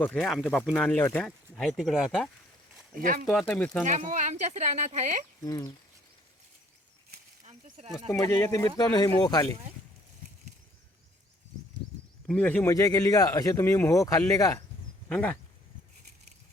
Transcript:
बकऱ्या आमच्या बापून आणल्या होत्या, आहे तिकडं आता येतो आता मित्रांनो. ह्या मोह आमच्याच रानात आहे. आमच्याच रानात. मस्त मजा येते मित्रांनो हे मोह खाले. तुम्ही अशी मजा केली का? असे तुम्ही मोह खाल्ले का सांगा.